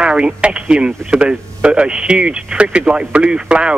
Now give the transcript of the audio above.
Flowering echiums, which are those huge triffid-like blue flowers.